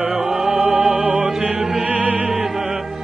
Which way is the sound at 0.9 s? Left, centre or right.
Right.